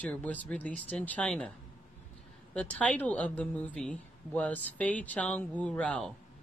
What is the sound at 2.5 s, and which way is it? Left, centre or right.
A woman's voice, centre.